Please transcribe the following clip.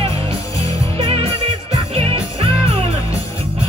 Man is back in town.